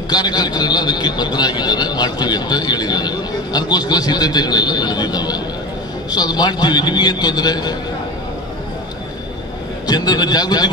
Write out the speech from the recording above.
ಕಾರ್ಯಕರ್ತರೆಲ್ಲ ಅದಕ್ಕೆ ಬದ್ಧರಾಗಿದ್ದಾರೆ, ಮಾಡ್ತೀವಿ ಅಂತ ಹೇಳಿದ್ದಾರೆ. ಅದಕ್ಕೋಸ್ಕರ ಸಿದ್ಧತೆಗಳೆಲ್ಲ ನಡೆದಿದ್ದಾವೆ. ಸೊ ಅದು ಮಾಡ್ತೀವಿ, ನಿಮಗೇನು ತೊಂದರೆ? ಜನರನ್ನ ಜಾಗೃತಿ.